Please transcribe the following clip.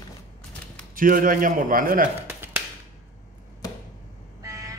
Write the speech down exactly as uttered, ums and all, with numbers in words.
Chia cho anh em một ván nữa này.